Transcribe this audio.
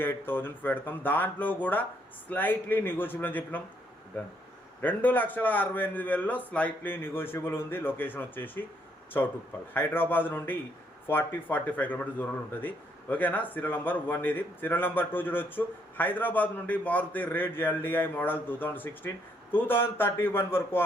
8,000 పెడతాం. దాంట్లో కూడా స్లైట్లీ నెగోషియబుల్ అని చెప్పినాం. డన్. 2,68,000లో స్లైట్లీ నెగోషియబుల్ ఉంది. లొకేషన్ వచ్చేసి చౌటుప్పల్, హైదరాబాద్ నుండి 40-45 కిలోమీటర్ దూరంలో ఉంటుంది. ఓకేనా? సీరియల్ నెంబర్ 1 ఇది. సీరియల్ నెంబర్ 2 చూడొచ్చు. హైదరాబాద్ నుండి మారుతి రిట్జ్ LDI model 2016, 2031 వరకు.